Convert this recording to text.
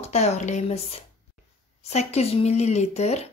Tayyorlaymiz. 800 ml.